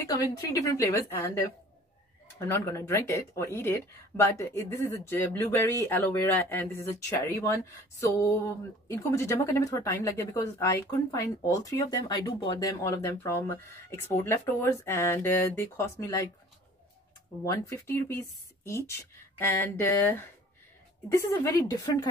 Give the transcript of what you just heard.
They come in three different flavors, and I'm not gonna drink it or eat it, but this is a blueberry, aloe vera, and this is a cherry one. So इनको मुझे जमा करने में थोड़ा time लग गया because I couldn't find all three of them. I do bought them, all of them from Export Leftovers, and they cost me like 150 rupees each. And this is a very different kind.